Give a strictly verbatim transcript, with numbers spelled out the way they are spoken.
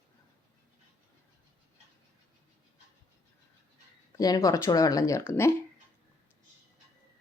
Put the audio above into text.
ഞാൻ കുറച്ചുകൂടെ വെള്ളം ചേർക്കുന്നേ.